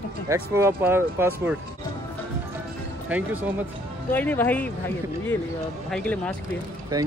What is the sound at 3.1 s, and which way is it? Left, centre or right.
Speech, centre.